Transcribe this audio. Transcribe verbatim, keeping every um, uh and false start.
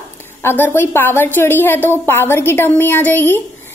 अगर कोई पावर चढ़ी है तो वो पावर की टर्म में आ जाएगी।